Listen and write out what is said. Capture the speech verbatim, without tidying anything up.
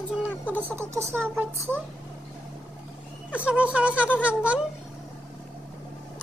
জন্য আপনাদের সাথে একটু শেয়ার করছি। আশা করি সবাই সাথে থাকবেন।